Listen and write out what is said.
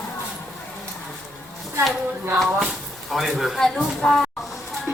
เงาวะ เอามาดิมา ถ่ายรูปค่ะ